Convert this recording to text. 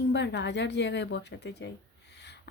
কিংবা রাজার জায়গায় বসাতে চাই।